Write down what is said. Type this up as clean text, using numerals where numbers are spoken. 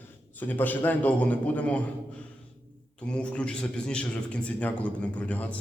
Сьогодні перший день, довго не будемо, тому включуся пізніше вже в кінці дня, коли будемо переодягатися.